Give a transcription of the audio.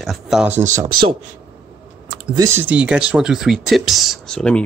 1,000 subs. So this is the Gadgets 123 tips. So let me